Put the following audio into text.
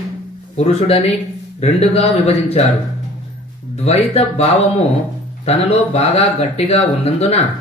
పురుషుడని రెండుగా విభజించారు. ద్వైత భావము తనలో బాగా గట్టిగా ఉన్నందున.